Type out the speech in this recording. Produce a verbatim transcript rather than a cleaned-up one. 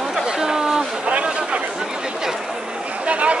ちょ。